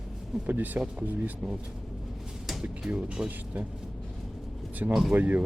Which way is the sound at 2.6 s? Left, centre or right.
Right.